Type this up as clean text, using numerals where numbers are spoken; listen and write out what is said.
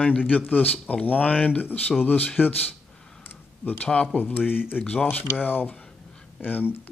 Trying to get this aligned so this hits the top of the exhaust valve and